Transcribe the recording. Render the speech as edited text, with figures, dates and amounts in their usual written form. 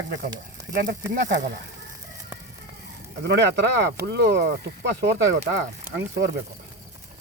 ಹಾಕ್ಬೇಕದು, ಇಲ್ಲಾಂದ್ರೆ ತಿನ್ನೋಕ್ಕಾಗಲ್ಲ ಅದು. ನೋಡಿ, ಆ ಥರ ಫುಲ್ಲು ತುಪ್ಪ ಸೋರ್ತಾ ಇದೆ ಗೊತ್ತಾ, ಹಂಗೆ ಸೋರಬೇಕು.